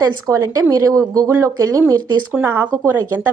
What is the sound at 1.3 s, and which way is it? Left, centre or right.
Speech, right.